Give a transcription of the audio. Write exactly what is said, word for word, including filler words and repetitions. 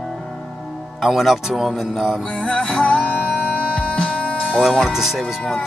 I went up to him and um, all I wanted to say was one